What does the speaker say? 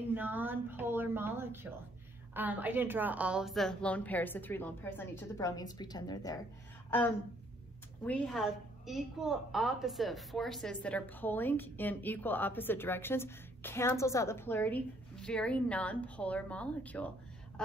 Nonpolar molecule. I didn't draw all of the lone pairs, the three lone pairs on each of the bromines, pretend they're there. We have equal opposite forces that are pulling in equal opposite directions, cancels out the polarity, very nonpolar molecule.